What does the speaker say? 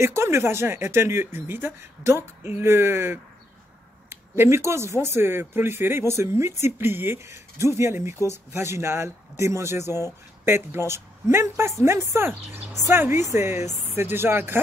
Et comme le vagin est un lieu humide, donc les mycoses vont se proliférer, ils vont se multiplier. D'où viennent les mycoses vaginales, démangeaisons, pètes blanches. Même ça. Ça, oui, c'est déjà grave.